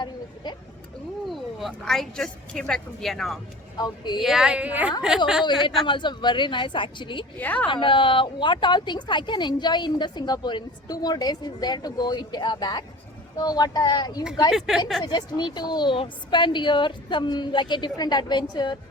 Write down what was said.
Are you visited? Ooh, I just came back from Vietnam. Okay. Yeah. Oh, Vietnam also very nice actually. Yeah. And what all things I can enjoy in the Singapore? In 2 more days is there to go it back. So what you guys can suggest me to spend your some like a different adventure?